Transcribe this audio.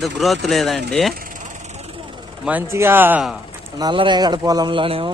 Growth లేదండి. మంచిగా నల్లరేగడి పొలంలోనేమో.